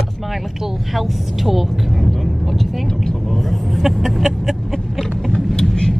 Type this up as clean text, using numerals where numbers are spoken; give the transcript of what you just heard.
That's my little health talk. Well done. What do you think? Dr. Laura.